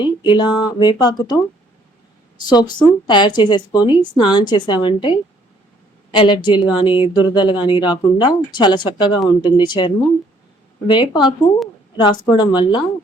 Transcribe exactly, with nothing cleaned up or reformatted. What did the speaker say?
ఇలా వేపాకుతో సోప్స్ తయారు చేసేసుకొని స్నానం చేసామంటే ఎలర్జీలు కానీ దురదలు కానీ రాకుండా చాలా చక్కగా ఉంటుంది చర్మం. వేపాకు రాసుకోవడం వల్ల.